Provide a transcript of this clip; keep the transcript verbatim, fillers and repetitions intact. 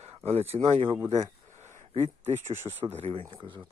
Але ціна його буде від тисячі шестисот гривень.